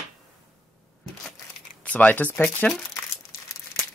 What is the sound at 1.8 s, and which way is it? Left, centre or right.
Speech, centre.